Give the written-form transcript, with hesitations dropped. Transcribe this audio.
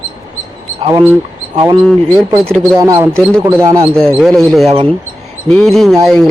அவன் ஏற்படுத்தியிருக்கிறதான, அவன் தெரிந்து கொண்டதான அந்த வேலையிலே அவன் நீதி நியாயங்களை.